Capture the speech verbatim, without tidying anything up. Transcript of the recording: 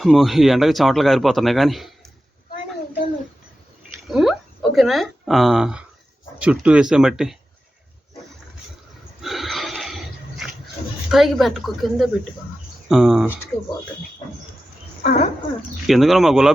అమ్మో, ఈ ఎండకి చెమటలు కారిపోతున్నాయి కానీ. ఉమ్, ఓకేనా? ఆ, చుట్టూ వేసే మట్టి. పైకి పెట్టుకో, కింద పెట్టుకో. ఆ, పోతుంది. ఎందుకనో మా గులాబీ.